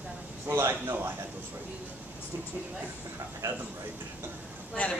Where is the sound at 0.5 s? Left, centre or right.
Right.